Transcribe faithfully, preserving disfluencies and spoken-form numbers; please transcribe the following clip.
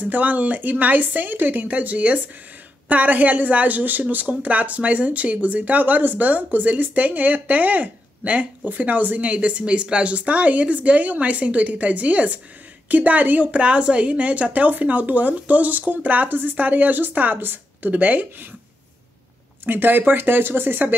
Então, e mais cento e oitenta dias para realizar ajuste nos contratos mais antigos. Então, agora os bancos, eles têm aí até, né, o finalzinho aí desse mês para ajustar, e eles ganham mais cento e oitenta dias, que daria o prazo aí, né, de até o final do ano todos os contratos estarem ajustados, tudo bem? Então, é importante vocês saberem.